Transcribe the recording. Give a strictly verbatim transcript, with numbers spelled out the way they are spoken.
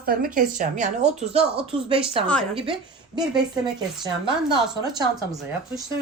Keseceğim. Yani otuza otuz beş santim Aynen. gibi bir besleme keseceğim ben. Daha sonra çantamıza yapıştıracağım.